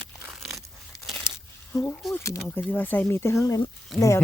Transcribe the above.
โอ้ยพี่น้องก็สิว่าใส่มีดแต่เฮิงเลยแล้ว